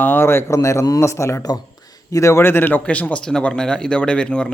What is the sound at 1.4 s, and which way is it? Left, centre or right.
Speech, left.